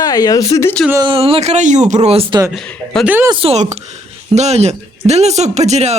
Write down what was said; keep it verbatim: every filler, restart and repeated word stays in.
Я сидить на, на краю просто. А де носок? Даня, де носок потеряв?